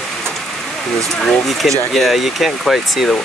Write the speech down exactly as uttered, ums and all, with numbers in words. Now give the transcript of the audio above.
This wolf You can, jacket. yeah, you can't quite see the.